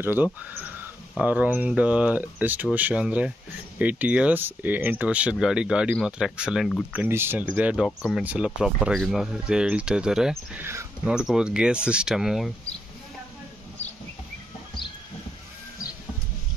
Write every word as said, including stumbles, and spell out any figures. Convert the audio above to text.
ಇರೋದು. ಅರೌಂಡ್ ಎಷ್ಟು ವರ್ಷ ಅಂದರೆ ಏಯ್ಟ್ ಇಯರ್ಸ್, ಎಂಟು ವರ್ಷದ ಗಾಡಿ. ಗಾಡಿ ಮಾತ್ರ ಎಕ್ಸಲೆಂಟ್ ಗುಡ್ ಕಂಡೀಷನಲ್ಲಿದೆ. ಡಾಕ್ಯುಮೆಂಟ್ಸ್ ಎಲ್ಲ ಪ್ರಾಪರಾಗಿ ಇದೆ ಹೇಳ್ತಾ ಇದ್ದಾರೆ. ನೋಡ್ಕೋಬೋದು ಗೇರ್ ಸಿಸ್ಟಮು.